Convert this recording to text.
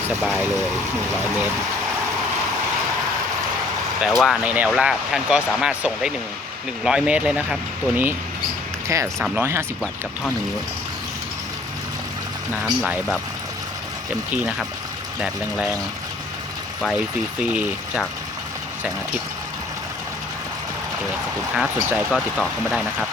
สบายเลย 100 เมตร แต่ว่าในแนวราบท่านก็สามารถส่งได้100 เมตรเลยนะครับ ตัวนี้แค่ 350 วัตต์กับท่อ1นิ้ว น้ำไหลแบบเต็มที่นะครับ แดดแรงๆ ไฟฟรีๆ จากแสงอาทิตย์ โอเค ขอบคุณครับ สนใจก็ติดต่อเข้ามาได้นะครับ